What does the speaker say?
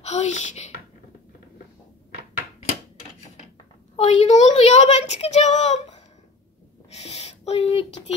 Ay. Ay ne oldu ya, ben çıkacağım. Ay gideyim.